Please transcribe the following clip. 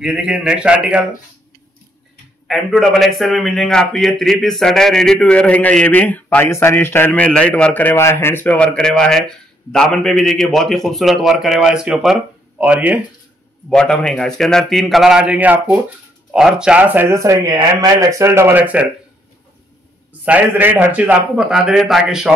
ये देखिए next article M to XXL में मिल जाएगा आपको। ये 3 पीस शर्ट है, ready to where रहेगा। ये भी पाकिस्तानी स्टाइल में लाइट वर्क करे हुआ है, हैंड्स पे वर्क करे हुआ है, दामन पे भी देखिए बहुत ही खूबसूरत वर्क करे हुआ है इसके ऊपर। और ये बॉटम रहेगा। इसके अंदर 3 कलर आ जाएंगे आपको और 4 साइजेस रहेंगे, M L XL XXL। Size rate हर चीज आपको बता दे रहे हैं ताकि शॉप।